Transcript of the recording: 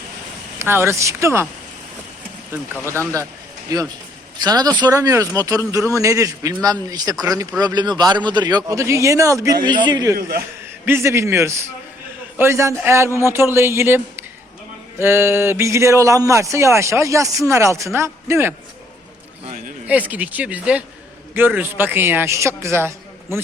Ha, orası çıktı mı? Benim kafadan da diyorum. Sana da soramıyoruz motorun durumu nedir? Bilmem işte kronik problemi var mıdır yok mudur? Çünkü yeni aldı, bilmiyor, hiçbir şey biliyor. Biz de bilmiyoruz. O yüzden eğer bu motorla ilgili bilgileri olan varsa yavaş yavaş yazsınlar altına, değil mi? Aynen öyle. Eskidikçe biz de görürüz. Bakın ya, şu çok güzel. Bunu